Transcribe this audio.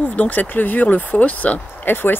Donc cette levure, le FOS, FOSS.